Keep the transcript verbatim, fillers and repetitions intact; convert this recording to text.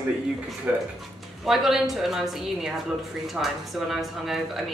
That you could cook. Well, I got into it when I was at uni. I had a lot of free time, so when I was hungover, I mean.